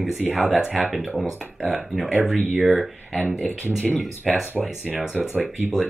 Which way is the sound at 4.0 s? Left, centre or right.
Centre.